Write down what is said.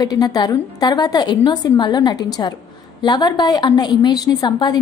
పెట్టిన తరుణ్ తర్వాత ఎన్నో సినిమాల్లో నటించారు. లవర్ బాయ్ అన్న ఇమేజ్ ని.